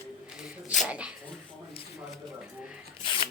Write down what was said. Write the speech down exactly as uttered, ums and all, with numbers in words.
Şöyle.